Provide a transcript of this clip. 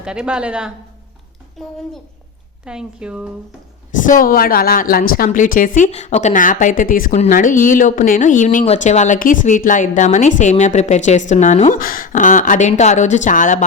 Curry బాగాలేదా? బాగుంది. Thank you. So వాడు అలా లంచ్ కంప్లీట్ చేసి ఒక నాప్ అయితే తీసుకుంటున్నాడు. ఈ లోపు నేను ఈవినింగ్ వచ్చే వాళ్ళకి స్వీట్లా ఇద్దామని సేమియా ప్రిపేర్ చేస్తున్నాను. అదేంటో ఆ రోజు చాలా